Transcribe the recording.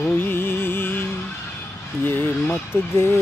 हुई, ये मत।